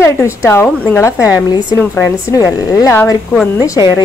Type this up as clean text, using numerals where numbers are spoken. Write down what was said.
തീർച്ചയായിട്ടും ഇഷ്ടമാവും. നിങ്ങളെ ഫാമിലീസിനും ഫ്രണ്ട്സിനും എല്ലാവർക്കും ഒന്ന് ഷെയർ.